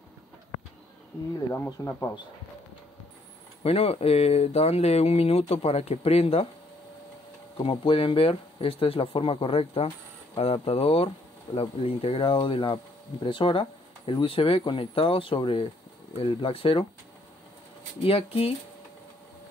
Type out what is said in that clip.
Y le damos una pausa. Bueno, danle un minuto para que prenda. Como pueden ver, esta es la forma correcta. Adaptador, el integrado de la impresora, el USB conectado sobre el Black Zero. Y aquí